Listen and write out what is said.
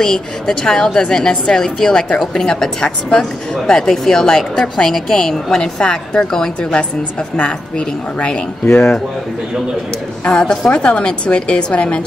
The child doesn't necessarily feel like they're opening up a textbook, but they feel like they're playing a game when in fact they're going through lessons of math, reading, or writing. Yeah. The fourth element to it is what I mentioned.